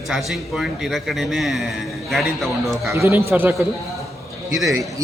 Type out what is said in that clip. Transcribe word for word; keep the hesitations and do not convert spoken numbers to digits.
Charging point ಇರೋ ಕಡೆನೇ ಗಾಡಿನ ತಗೊಂಡು ಹೋಗೋಕ್ಕಾಗಲ್ಲ. ಇದನ್ನ ಹೆಂಗೆ ಚಾರ್ಜ್ ಹಾಕೋದು? ಇದೆ.